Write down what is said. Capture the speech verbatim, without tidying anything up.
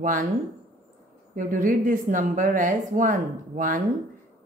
One. You have to read this number as one. One.